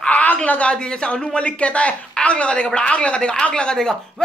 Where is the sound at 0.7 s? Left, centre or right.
Left.